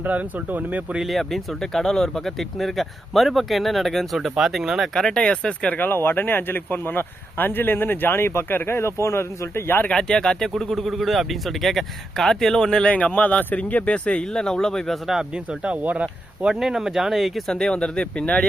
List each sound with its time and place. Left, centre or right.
0.0 s speech: right
1.0 s speech: centre
4.9 s speech: centre
5.7 s speech: left
9.9 s speech: centre
15.0 s speech: centre
15.6 s speech: right
16.5 s speech: centre
17.5 s speech: centre